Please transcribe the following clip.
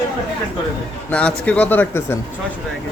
Depend করে ভাই। না, আজকে কত রাখতেছেন? 600 টাকা।